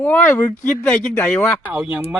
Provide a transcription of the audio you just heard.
อ้ย มึงคิดได้จังใดวะ เอาหยังมา